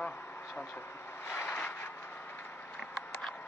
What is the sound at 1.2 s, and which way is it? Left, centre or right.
Vehicle, left.